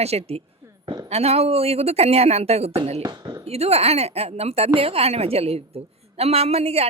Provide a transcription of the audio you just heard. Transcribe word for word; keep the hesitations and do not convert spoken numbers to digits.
ಶೆಟ್ಟಿ. ನಾವು ಈಗುದು ಕನ್ಯಾನ ಅಂತ ಗೊತ್ತಿನಲ್ಲಿ. ಇದು ಆಣೆ, ನಮ್ಮ ತಂದೆಯವರು ಆಣೆ ಮಜಲ್ಲಿ ಇತ್ತು. ನಮ್ಮ ಅಮ್ಮನಿಗೆ.